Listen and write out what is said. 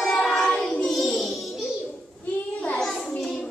I need. He lets me.